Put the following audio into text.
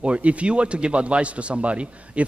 Or if you were to give advice to somebody, if